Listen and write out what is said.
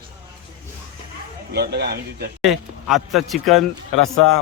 आजचा चिकन रस्सा.